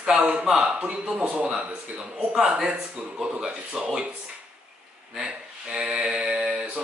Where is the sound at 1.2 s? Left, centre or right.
Right.